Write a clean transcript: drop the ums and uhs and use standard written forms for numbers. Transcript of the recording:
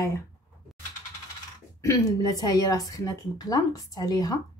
البنات ها هي راه سخنات المقله، نقصت عليها.